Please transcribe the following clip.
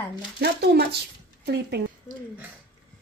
Not too much flipping.